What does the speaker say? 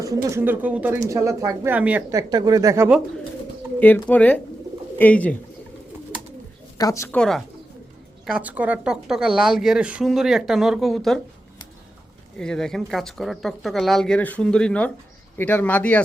সুন্দর সুন্দর কবুতর ইনশাল্লাহ থাকবে, আমি একটা একটা করে দেখাবো। এরপরে এই যে কাজ করা টকটকা লাল গিয়ারের সুন্দরী একটা নর কবুতর। এই যে দেখেন কাজ করা টকটকা লাল গিয়ারের সুন্দরী নর, এটার মাদি।